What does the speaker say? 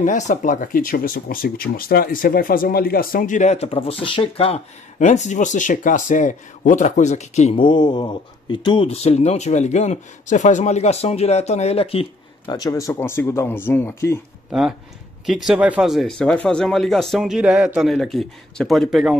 Nessa placa aqui, deixa eu ver se eu consigo te mostrar, e você vai fazer uma ligação direta para você checar. Antes de você checar se é outra coisa que queimou e tudo, se ele não estiver ligando, você faz uma ligação direta nele aqui. Tá? Deixa eu ver se eu consigo dar um zoom aqui, tá? O que que você vai fazer? Você vai fazer uma ligação direta nele aqui. Você pode pegar um